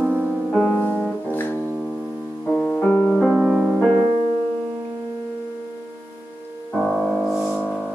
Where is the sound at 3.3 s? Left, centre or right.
Centre.